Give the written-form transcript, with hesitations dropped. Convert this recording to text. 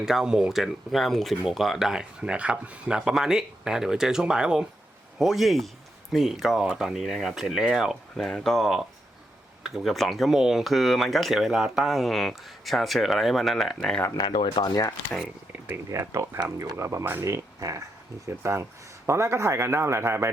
9โมง7 9โมง10โมงก็ได้นะครับนะประมาณนี้นะเดี๋ยวไปเจอช่วงบ่ายครับผมโอ้ยนี่ก็ตอนนี้นะครับเสร็จแล้วนะก็ เกือบ2 ชั่วโมง คือมันก็เสียเวลาตั้ง ชาเชิกอะไรให้มันนั่นแหละนะครับนะโดยตอนเนี้ยไอ้สิ่งที่อาโตะทำอยู่ก็ประมาณนี้ นี่คือตั้ง ตอนแรกก็ถ่ายกันด้ามแหละถ่ายไป